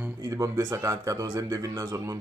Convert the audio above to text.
Li te ban m 244 11 m te vin nan zòn mwen.